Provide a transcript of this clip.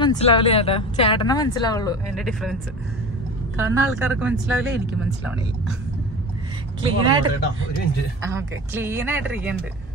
മനസ്സിലാവില്ല ചേട്ടാ, ചേട്ടനെ മനസ്സിലാവുള്ളൂ അതിന്റെ ഡിഫറൻസ്. കാണുന്ന ആൾക്കാർക്ക് മനസ്സിലാവില്ല, എനിക്ക് മനസ്സിലാവണില്ല. ക്ലീൻ ആയിട്ട്, ഓക്കെ, ക്ലീൻ ആയിട്ടിരിക്കുന്നുണ്ട്.